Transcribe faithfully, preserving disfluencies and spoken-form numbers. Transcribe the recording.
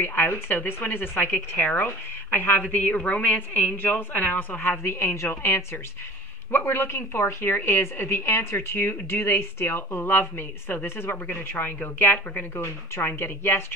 Out. So this one is a psychic tarot. I have the Romance Angels and I also have the Angel Answers. What we're looking for here is the answer to, do they still love me? So this is what we're gonna try and go get. We're gonna go and try and get a yes.